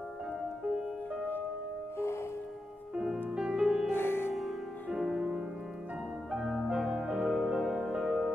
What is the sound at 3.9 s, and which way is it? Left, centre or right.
Music, left.